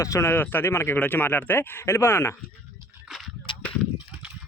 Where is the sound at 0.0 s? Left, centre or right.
Left.